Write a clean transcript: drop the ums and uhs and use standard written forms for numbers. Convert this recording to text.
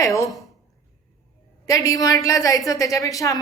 आहे हो. त्या डीमार्टला जायचं त्याच्यापेक्षा.